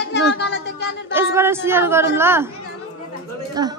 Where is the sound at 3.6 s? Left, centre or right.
Centre.